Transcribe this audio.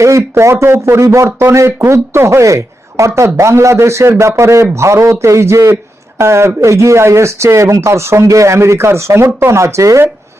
এই পট পরিবর্তনে ক্রুদ্ধ হয়ে, অর্থাৎ বাংলাদেশের ব্যাপারে ভারত এই যে এগিয়ে এসছে এবং তার সঙ্গে আমেরিকার সমর্থন আছে,